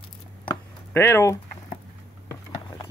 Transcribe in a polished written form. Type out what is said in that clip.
Pero aquí.